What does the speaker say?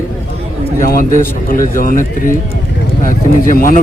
যে আমাদের সকলের জননেত্রী, তিনি যে মানবিক।